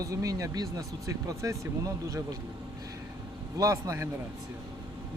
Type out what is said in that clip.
Розуміння бізнесу цих процесів, воно дуже важливо. Власна генерація.